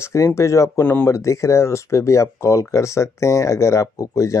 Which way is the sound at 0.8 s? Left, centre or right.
Left.